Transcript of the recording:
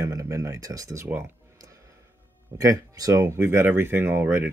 And a midnight test as well. Okay, so we've got everything all ready.